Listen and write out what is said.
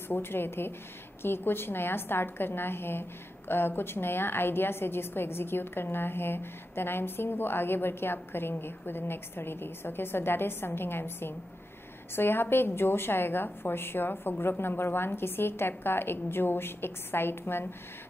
सोच रहे थे कि कुछ नया स्टार्ट करना है, कुछ नया आइडिया से जिसको एग्जीक्यूट करना है, then I am seeing वो आगे बढ़ के आप करेंगे within next 30 days. Okay, so that is something I am seeing. So यहाँ पे एक जोश आएगा for sure for group number 1, किसी एक टाइप का एक जोश, एक्साइटमेंट।